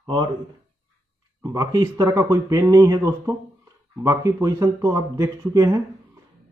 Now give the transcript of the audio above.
और बाकी इस तरह का कोई पेन नहीं है दोस्तों। बाकी पोजीशन तो आप देख चुके हैं।